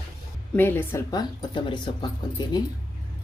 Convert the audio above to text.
ಮೇಲೆ ಸ್ವಲ್ಪ ಕೊತ್ತಂಬರಿ ಸೊಪ್ಪು ಹಾಕ್ಕೊತೀನಿ.